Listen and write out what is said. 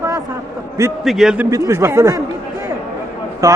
Sattım. Bitti geldim bitmiş baksana. Hemen bitti.